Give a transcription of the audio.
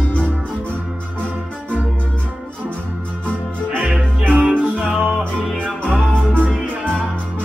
As John saw him on the eye.